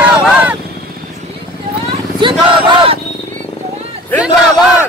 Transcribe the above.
जिंदाबाद। जिंदाबाद।